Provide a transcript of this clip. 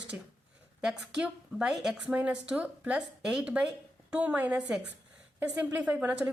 X cube by x minus 2 plus 8 by 2 minus x. இதை simplify பண்ண சொல்லி.